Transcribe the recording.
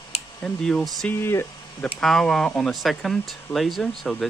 And you'll see the power on a second laser. So